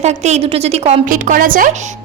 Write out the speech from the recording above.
থাকতে এই দুটো যদি কমপ্লিট করা যায়।